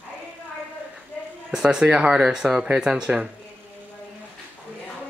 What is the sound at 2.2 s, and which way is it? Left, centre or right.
Speech, centre.